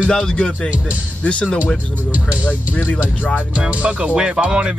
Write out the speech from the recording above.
That was a good thing. This and the whip is gonna go crazy. Like really, like driving. Man, fuck a whip. I won't even.